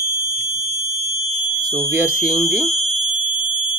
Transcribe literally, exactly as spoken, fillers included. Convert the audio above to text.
So we are seeing the